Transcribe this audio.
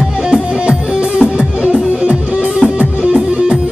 (no speech)